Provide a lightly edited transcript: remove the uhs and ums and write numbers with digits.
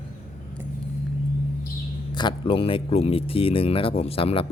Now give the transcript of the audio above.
คัดลงในกลุ่มอีกทีหนึ่งนะครับผมสำหรับ